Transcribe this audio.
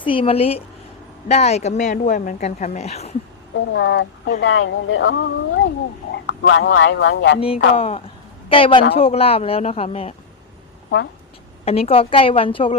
ซีมะลิได้กับแม่ด้วยเหมือนกันค่ะแม่ เออที่ได้นี่เลยโอ้ยหวังหลายหวังอยาก นี่ก็ใกล้วันโชคลาภแล้วนะคะแม่ ฮะ อันนี้ก็ใกล้วันโชค